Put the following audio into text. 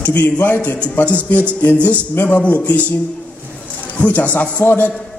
To be invited to participate in this memorable occasion, which has afforded